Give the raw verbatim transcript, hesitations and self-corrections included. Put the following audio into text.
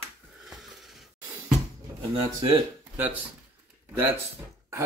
And that's it. That's, that's how.